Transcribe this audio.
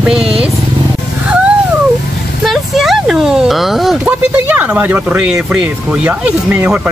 ¿Ves? ¡Oh! ¡Marciano! ¿Ah? Guapito, ya no vas a llevar tu refresco, ya. Eso es mejor para